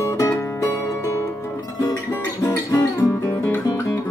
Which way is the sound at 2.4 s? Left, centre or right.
Left.